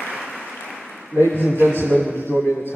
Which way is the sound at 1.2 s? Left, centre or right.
Left.